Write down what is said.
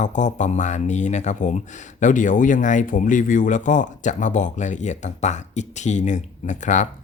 ก็ประมาณนี้นะครับผม แล้วเดี๋ยวยังไงผมรีวิวแล้วก็จะมาบอกรายละเอียดต่างๆ อีกทีหนึ่งนะครับ